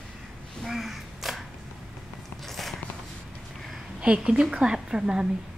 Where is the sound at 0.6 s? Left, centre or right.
Centre.